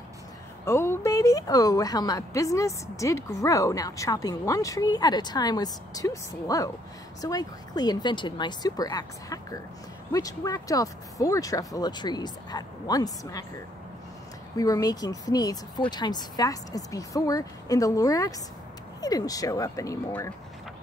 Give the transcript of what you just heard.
Oh baby, oh, how my business did grow. Now chopping one tree at a time was too slow. So I quickly invented my Super Axe Hacker, which whacked off 4 truffula trees at one smacker. We were making Thneeds 4 times fast as before, and the Lorax, he didn't show up anymore.